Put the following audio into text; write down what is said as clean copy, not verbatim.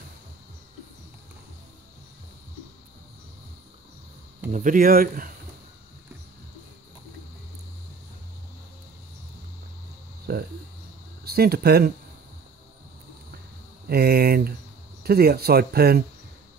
In the video. So center pin and to the outside pin.